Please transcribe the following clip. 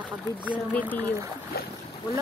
Sa video.